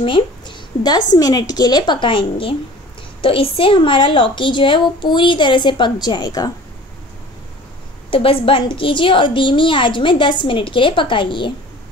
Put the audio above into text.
में 10 मिनट के लिए पकाएंगे। तो इससे हमारा लौकी जो है वो पूरी तरह से पक जाएगा। तो बस बंद कीजिए और धीमी आंच में 10 मिनट के लिए पकाइए।